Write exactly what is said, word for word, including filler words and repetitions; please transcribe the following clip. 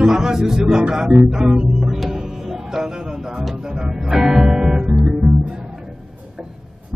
慢翻少少㗎，係咪啊？噔噔噔噔噔噔噔。